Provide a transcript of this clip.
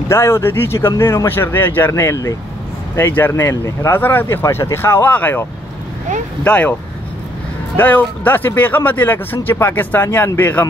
دا یو د دې چې کوم دی نو مشر دی، جرنیل دی، دی جرنیل دی. راځه را دې خواشه دی، ښه واغه یو. دا یو داسې بېغمه دی لکه څنګه چې پاکستانیان بېغمه.